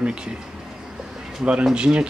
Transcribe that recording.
Aqui. Varandinha.